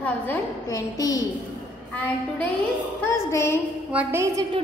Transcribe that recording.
2020 and today is Thursday. What day is it today?